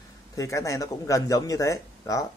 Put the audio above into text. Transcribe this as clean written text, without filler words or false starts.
Thì cái này nó cũng gần giống như thế đó.